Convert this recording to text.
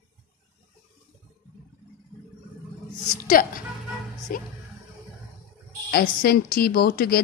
St. See? S and T both together.